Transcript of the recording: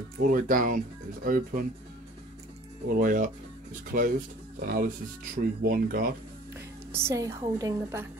All the way down is open, all the way up is closed. So now this is true one guard. Say holding the back.